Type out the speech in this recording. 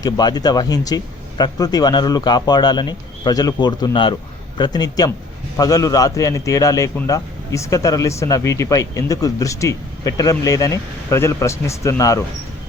బాధ్యత వహించి ప్రకృతి వనరులు కాపాడాలని ప్రజలు కోరుతున్నారు. ప్రతినిత్యం పగలు రాత్రి అని తేడా లేకుండా ఇసుక తరలిస్తున్న వీటిపై ఎందుకు దృష్టి పెట్టడం లేదని ప్రజలు ప్రశ్నిస్తున్నారు.